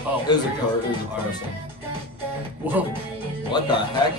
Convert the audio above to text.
Oh, it was a person. Whoa. What the heck?